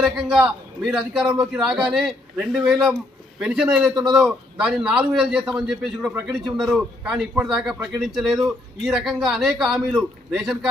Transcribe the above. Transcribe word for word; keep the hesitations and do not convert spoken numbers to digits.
రకంగా మీరు అధికారంలోకి రాగానే రెండు వేల పెన్షన్ ఏదైతే ఉన్నదో దాన్ని నాలుగు వేలు చేస్తామని చెప్పేసి కూడా ప్రకటించి ఉన్నారు. కానీ ఇప్పటిదాకా ప్రకటించలేదు. ఈ రకంగా అనేక హామీలు రేషన్ కార్డు.